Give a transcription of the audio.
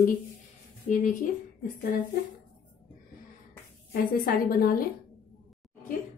ये देखिए इस तरह से ऐसे सारी बना लें। देखिए।